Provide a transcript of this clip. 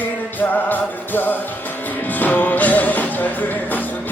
작은 별 1초의 짧은.